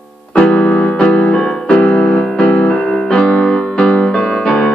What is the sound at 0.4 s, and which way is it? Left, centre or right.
Piano, left.